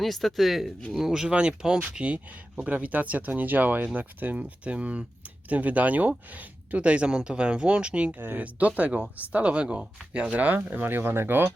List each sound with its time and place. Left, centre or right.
0.0 s speech: centre
8.2 s speech: right
8.5 s speech: right